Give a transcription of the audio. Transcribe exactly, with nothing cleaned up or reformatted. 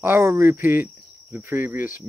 I will repeat the previous.